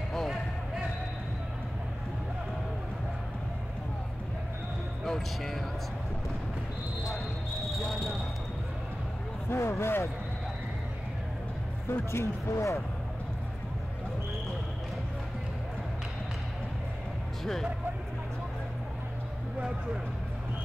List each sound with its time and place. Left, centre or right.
0.1 s a sound: centre
5.0 s speech: centre
7.7 s basketball bounce: centre
9.5 s speech: left
11.9 s speech: left